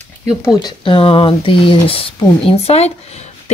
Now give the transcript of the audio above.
You put the spoon inside.